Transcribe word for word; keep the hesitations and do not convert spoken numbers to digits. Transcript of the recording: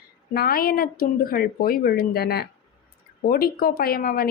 நாயனத் துண்டுகள் போய் விழுந்தன. ஓடிக்கோ பயமவனே.